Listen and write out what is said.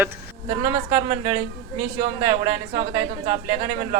तर नमस्कार मंडळी, मी शिवम धायगुडे आणि स्वागत आहे तुमचं आपल्या एका नवीन.